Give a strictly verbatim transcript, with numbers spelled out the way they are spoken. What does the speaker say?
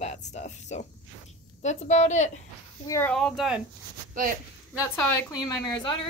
That stuff. So that's about it. We are all done. But that's how I clean my Maris Otter.